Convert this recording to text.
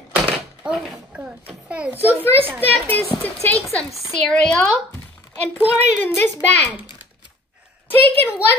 Oh my God. So first step is to take some cereal and pour it in this bag. Take in one